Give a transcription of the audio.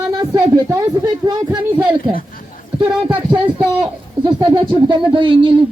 Na sobie tą zwykłą kamizelkę, którą tak często zostawiacie w domu, bo jej nie lubicie.